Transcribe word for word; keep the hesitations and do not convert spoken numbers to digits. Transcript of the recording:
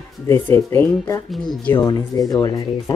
de setenta millones de dólares.